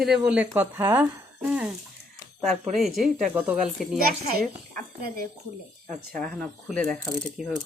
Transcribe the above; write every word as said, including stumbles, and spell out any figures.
ছেলে বলে কথা। হ্যাঁ, তারপরে এই যে এটা গতকালকে নিয়ে আসছে। আপনাদের খুলে। আচ্ছা, আহনাফ খুলে দেখাবে এটা কিভাবে।